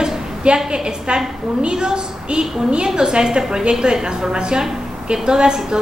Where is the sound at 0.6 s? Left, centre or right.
Right.